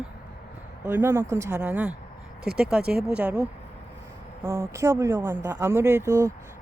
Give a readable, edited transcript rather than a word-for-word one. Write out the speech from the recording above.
얼마만큼 자라나 될 때까지 해보자로 키워보려고 한다. 아무래도.